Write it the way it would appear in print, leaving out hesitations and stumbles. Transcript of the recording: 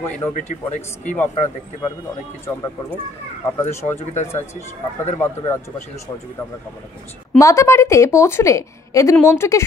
Innovative অনেক scheme আপনারা দেখতে পারবেন, অনেক কিছু আমরা করব। আপনাদের সহযোগিতা চাইছি, আপনাদের মাধ্যমে রাজ্যবাসীদের সহযোগিতা আমরা কামনা করছি। মাতাবাড়িতে পৌঁছলে এদিন মন্ত্রীকে।